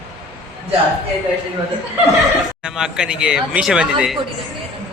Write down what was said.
ಜಾಸ್ತಿ ಆಯ್ತು ಆಶೀರ್ವಾದ. ನಮ್ಮ ಅಕ್ಕನಿಗೆ ಮೀಸೆ ಬಂದಿದೆ.